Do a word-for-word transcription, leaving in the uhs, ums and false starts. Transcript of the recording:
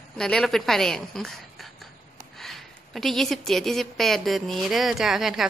นั่นเรียกเราเป็นไฟแดง วันที่ยี่สิบเจ็ด ยี่สิบแปดเดือนนี้เด้อจ้าแฟนคลับ